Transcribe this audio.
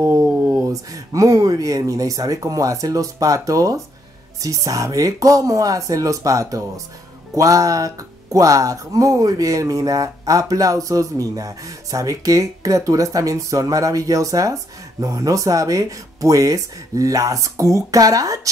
Muy bien, Mina. ¿Y sabe cómo hacen los patos? Sí sabe cómo hacen los patos. Cuac, cuac. Muy bien, Mina. Aplausos, Mina. ¿Sabe qué criaturas también son maravillosas? No, no sabe. Pues las cucarachas.